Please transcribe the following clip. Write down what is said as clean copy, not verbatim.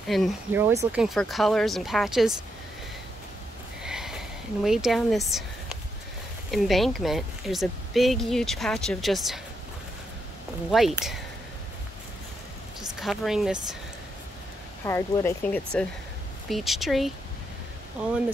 And you're always looking for colors and patches. And way down this embankment, there's a big, huge patch of just white, just covering this hardwood. I think it's a beech tree, all in the